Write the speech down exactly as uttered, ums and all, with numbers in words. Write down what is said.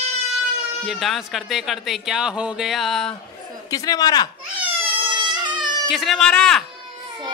ये डांस करते करते क्या हो गया? किसने मारा? किसने मारा?